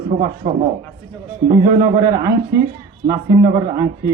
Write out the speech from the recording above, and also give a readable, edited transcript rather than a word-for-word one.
সভা সহ বিজয়নগরের আংশিক, নাসিরনগরের আংশিক।